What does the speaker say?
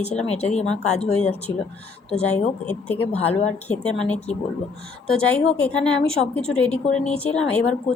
এটা দিয়ে আমার কাজ হয়ে যাচ্ছিলো। তো যাই হোক, এর থেকে ভালো আর খেতে মানে কি বলবো। তো যাই হোক, এখানে আমি সব কিছু রেডি করে নিয়েছিলাম। এবার।